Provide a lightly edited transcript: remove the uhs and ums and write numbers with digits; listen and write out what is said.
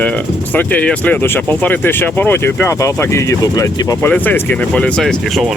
Стратегія следующая: 1500 оборотів, п'ята, отак і їду, блядь. Типа поліцейський, не поліцейський, що воно.